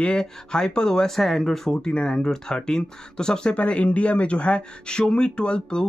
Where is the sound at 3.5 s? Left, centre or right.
Left.